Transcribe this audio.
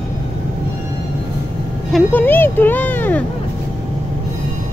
Handphone itulah.